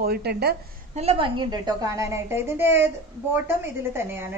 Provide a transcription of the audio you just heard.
പോയിട്ടുണ്ട്. നല്ല ഭംഗിയുണ്ട് കേട്ടോ കാണാനായിട്ട്. ഇതിന്റെ ബോട്ടം ഇതിൽ തന്നെയാണ്.